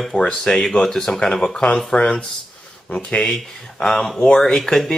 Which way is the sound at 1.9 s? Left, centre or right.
Left.